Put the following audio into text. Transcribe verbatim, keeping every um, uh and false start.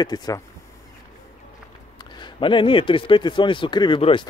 Ma ne, nije trideset petica, oni su krivi broj.